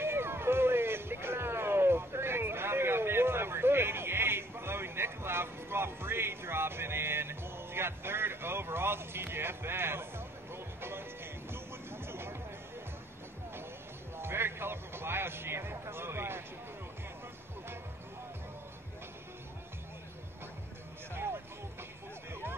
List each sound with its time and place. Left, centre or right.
0.0 s music: right
14.1 s music: right
21.1 s music: right